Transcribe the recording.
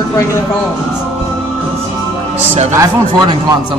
Regular phones. 7. iPhone 4 didn't come out in some.